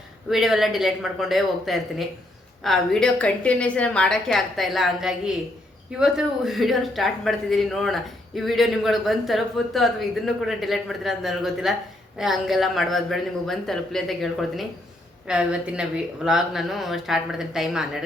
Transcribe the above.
Video ಎಲ್ಲ delete ಮಾಡ್ಕೊಂಡೇ ಹೋಗ್ತಾ ಇರ್ತೀನಿ. ಆ ವಿಡಿಯೋ ಕಂಟಿನ್ಯೂಷನ್ ಮಾಡೋಕ್ಕೆ ಆಗ್ತಾಯಿಲ್ಲ. ಹಂಗಾಗಿ ಇವತ್ತು ವೀಡಿಯೋನ ಸ್ಟಾರ್ಟ್ ಮಾಡ್ತಿದ್ದೀನಿ. ನೋಡೋಣ, ಈ ವಿಡಿಯೋ ನಿಮ್ಗಳಿಗೆ ಬಂದು ತಲುಪುತ್ತೋ ಅಥವಾ ಇದನ್ನು ಕೂಡ ಡಿಲೀಟ್ ಮಾಡ್ತೀರಾ ಅಂತ ನನಗೆ ಗೊತ್ತಿಲ್ಲ. ಹಂಗೆಲ್ಲ ಮಾಡೋದು ಬೇಡ, ನಿಮಗೆ ಬಂದು ತಲುಪಲಿ ಅಂತ ಕೇಳ್ಕೊಳ್ತೀನಿ. ಇವತ್ತಿನ ವ್ಲಾಗ್ ನಾನು ಸ್ಟಾರ್ಟ್ ಮಾಡ್ತೀನಿ. ಟೈಮ್ 12.